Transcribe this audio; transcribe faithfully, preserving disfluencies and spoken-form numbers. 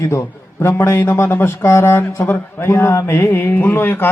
દો. બ્રહ્મણે નમઃ નમસ્કારાન સમર ફૂલનો ફૂલનો એક.